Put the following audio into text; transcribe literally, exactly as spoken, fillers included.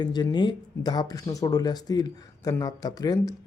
ज्यांनी दहा प्रश्न सोडवले असतील त्यांना आत्तापर्यंत.